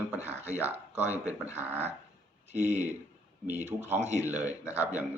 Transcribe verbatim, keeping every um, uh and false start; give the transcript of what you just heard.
ปัญหาขยะก็ยังเป็นปัญหา ที่มีทุกท้องถิ่นเลยนะครับอย่าง